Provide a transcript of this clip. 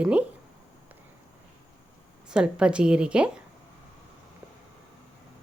ಸ್ವಲ್ಪ ಜೀರಿಗೆ.